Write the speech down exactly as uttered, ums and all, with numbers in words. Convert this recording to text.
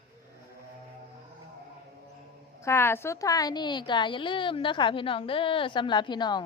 ค่ะสุดท้ายนี่ก็อย่าลืมนะคะพี่น้องเด้อสำหรับพี่น้อง